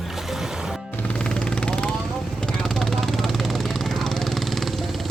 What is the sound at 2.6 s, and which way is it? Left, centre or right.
Vehicle, centre.